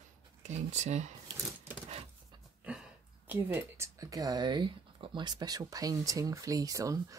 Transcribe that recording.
Going to give it a go. I've got my special painting fleece on.